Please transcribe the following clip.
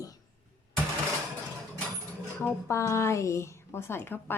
เข้าไป พอใส่เข้าไป